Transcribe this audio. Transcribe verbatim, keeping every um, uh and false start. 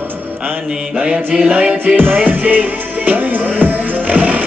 אני לא יוציא, לא יוציא, לא יוציא.